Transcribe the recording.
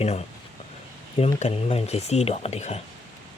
พี่น้อง อยู่นำกันมันสิสี่ดอกเด้ค่ะ